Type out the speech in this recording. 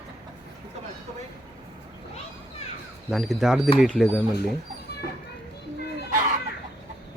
దానికి దారి తెలియట్లేదా మళ్ళీ?